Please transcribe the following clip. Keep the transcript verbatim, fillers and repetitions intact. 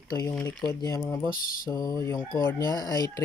Ito yung likod niya mga boss. So yung cord niya ay